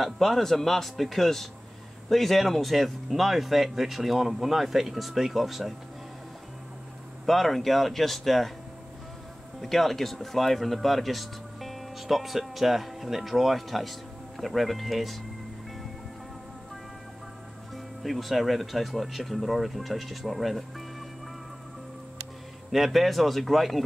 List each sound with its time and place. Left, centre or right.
0.0 s a man's voice: centre
7.2 s speech: centre
9.6 s speech: centre
18.0 s speech: centre
22.7 s speech: centre